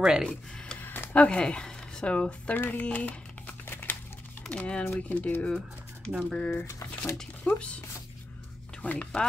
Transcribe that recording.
Ready. Okay, so 30, and we can do number 20, oops, 25.